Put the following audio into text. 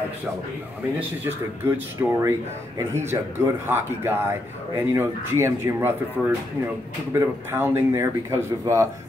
Sullivan, though. I mean, this is just a good story, and he's a good hockey guy. And, you know, GM Jim Rutherford, you know, took a bit of a pounding there because of